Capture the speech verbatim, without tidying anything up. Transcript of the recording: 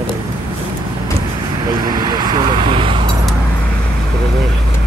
La iluminación aquí. Pero bueno.